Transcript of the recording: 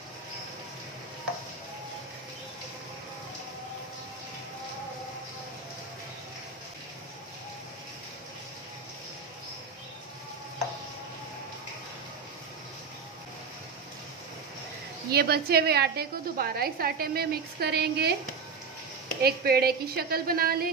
ये बचे हुए आटे को दोबारा इस आटे में मिक्स करेंगे, एक पेड़े की शक्ल बना लेंगे।